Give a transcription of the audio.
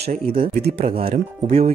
പക്ഷേ ഇത് വിധിപ്രകാരം ഉപയോഗിക്കാൻ.